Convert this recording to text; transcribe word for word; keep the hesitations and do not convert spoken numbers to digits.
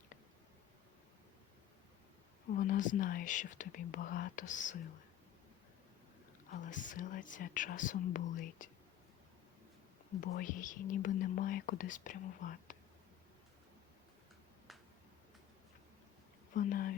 Вона знає, що в тобі багато сили, але сила ця часом болить, бо її ніби немає куди спрямувати. Вона.